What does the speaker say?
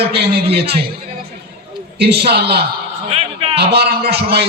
এনে দিয়েছে। ইনশাআল্লাহ আবার আমরা সবাই।